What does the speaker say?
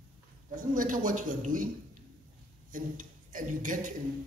Doesn't matter what you are doing, and you get in.